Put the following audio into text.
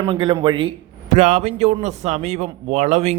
മംഗലം വഴി പ്ലാവിൻചോടിന് സമീപം വളവിങ്.